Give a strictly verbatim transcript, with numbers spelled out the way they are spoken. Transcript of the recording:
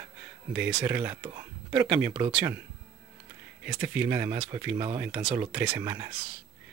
De ese relato, pero cambió en producción. Este filme además fue filmado en tan solo tres semanas.